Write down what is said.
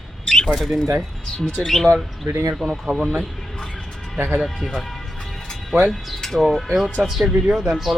কয়টা ডিম দেয়। নিচেরগুলোর ব্রিডিংয়ের কোনো খবর নাই, দেখা যাক কী হয়। ওয়েল, তো এ হচ্ছে আজকের ভিডিও। দেন।